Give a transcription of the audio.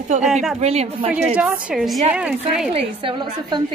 I thought they'd be brilliant for my your kids. Daughters. Yeah, exactly. Great. So lots of fun things.